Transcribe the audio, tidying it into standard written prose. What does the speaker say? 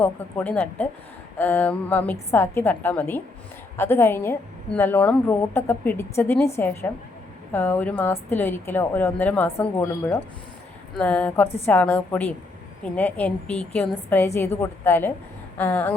ഒക്കെ കൂടി നട്ട് മിക്സാക്കി നട്ടാൽ മതി. അത് കഴിഞ്ഞ് നല്ലോണം റൂട്ടൊക്കെ പിടിച്ചതിന് ശേഷം ഒരു മാസത്തിലൊരിക്കലോ ഒരു 1.5 മാസം കൂടുമ്പോഴോ കുറച്ച് ചാണകപ്പൊടിയും പിന്നെ NPK ഒന്ന് സ്പ്രേ ചെയ്ത് കൊടുത്താൽ.